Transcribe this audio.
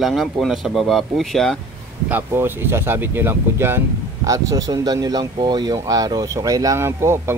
Kailangan po nasa baba po siya. Tapos isasabit nyo lang po dyan at susundan nyo lang po yung arrow. So kailangan po pag